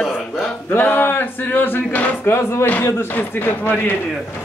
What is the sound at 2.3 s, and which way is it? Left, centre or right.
Speech, left.